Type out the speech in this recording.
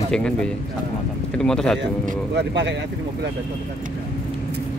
Boncengan biasanya. Satu motor. Itu motor satu. Bukan dipakai, nanti di mobil ada satu kan tiga.